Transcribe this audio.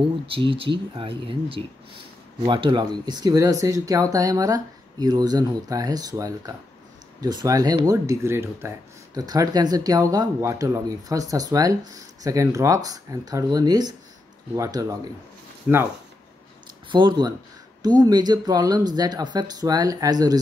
Logging, water logging. इसकी वजह से जो क्या होता है हमारा इरोजन होता है सॉइल का, जो सॉइल है वो डिग्रेड होता है। तो थर्ड का आंसर क्या होगा? Water logging. First था soil, second rocks and third one is water logging. Now fourth one, two major problems that affect soil as a